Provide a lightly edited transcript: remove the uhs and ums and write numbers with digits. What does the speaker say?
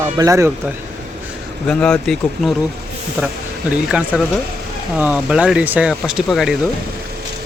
ಬಳ್ಳಾರಿ ಹೋಗ್ತವೆ, ಗಂಗಾವತಿ, ಕುಕ್ನೂರು ಈ ಥರ. ನೋಡಿ, ಇಲ್ಲಿ ಕಾಣಿಸ್ತಾ ಇರೋದು ಬಳ್ಳಾರಿ ಫಸ್ಟ್ ಡಿಪೋ ಗಾಡಿ ಇದು.